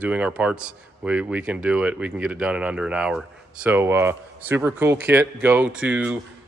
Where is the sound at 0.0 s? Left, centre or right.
Centre.